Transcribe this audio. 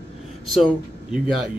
So you got